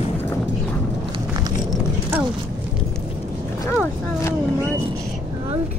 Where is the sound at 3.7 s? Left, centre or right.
Centre.